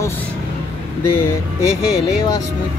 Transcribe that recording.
De eje de levas muy